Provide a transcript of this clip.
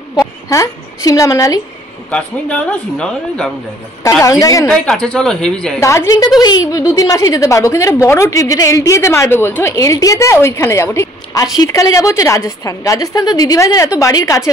হ্যাঁ, সিমলা মানালি। কাশ্মীর যাও না, সিমলা মানালি দারুণ জায়গা। দারুণ জায়গা না? কাছে চলো, হেভি জায়গা। দার্জিলিংটা তো এই 2-3 মাসেই যেতে পারবো, কিন্তু একটা বড় ট্রিপ যেটা এলটিএ তে মারবে বলছো, এলটিএ তে ওইখানে যাবো, ঠিক। আর শীতকালে যাবো হচ্ছে রাজস্থান। রাজস্থান তো দিদিভাইদের এত বাড়ির কাছে।